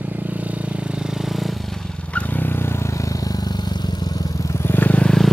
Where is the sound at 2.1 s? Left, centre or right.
Left.